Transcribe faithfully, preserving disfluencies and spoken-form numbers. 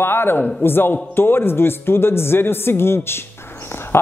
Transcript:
Os autores do estudo a dizerem o seguinte: